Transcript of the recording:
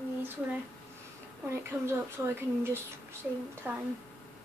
These when it comes up so I can just save time.